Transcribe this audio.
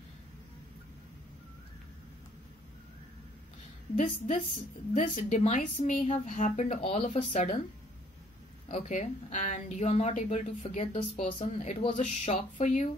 This demise may have happened all of a sudden, okay, and you're not able to forget this person. It was a shock for you.